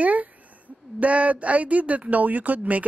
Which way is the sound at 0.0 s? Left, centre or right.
Right.